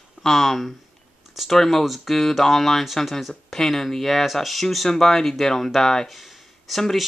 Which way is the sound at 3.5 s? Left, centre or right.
Centre.